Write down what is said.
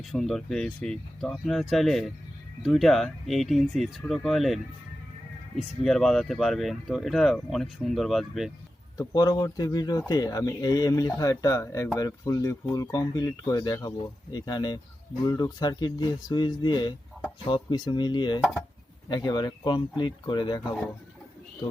সুন্দর পেয়েছি। তো আপনারা চাইলে দুইটা 8 ইঞ্চি ছোটো কয়েলের স্পিকার বাজাতে পারবেন। তো এটা অনেক সুন্দর বাজবে। তো পরবর্তী ভিডিওতে আমি এই এমপ্লিফায়ারটা একবারে fully full complete করে দেখাবো। এখানে ব্লুটুথ সার্কিট দিয়ে, সুইচ দিয়ে সব কিছু মিলিয়ে একেবারে কমপ্লিট করে দেখাবো। তো।